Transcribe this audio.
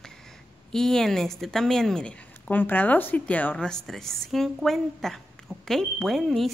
Y en este también, miren, compra dos y te ahorras $3.50. Ok, buenísimo.